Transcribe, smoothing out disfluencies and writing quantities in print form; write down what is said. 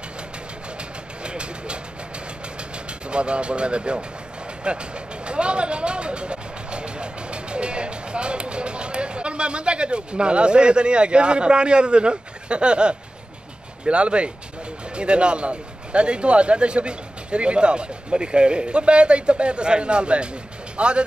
سمادان بݨویندے پیوں۔ میں مندا کہ جو نہ، نہ، صحیح تے نہیں آ ڳیا۔ اے میری پراݨی عادت ہے نا۔ بلال بھائی، ایندے نال نال۔ چاچا اتھوں آ، چاچا شریف اتھاں آ۔ میری خیر ہے۔ او ٻہہ تاں اتھاں، ٻہہ تاں ساݙے نال ٻہہ۔ آ۔